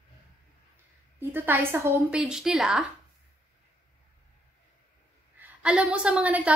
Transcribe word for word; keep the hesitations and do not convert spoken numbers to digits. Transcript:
Dito tayo sa homepage nila. Alam mo, sa mga nagtatanong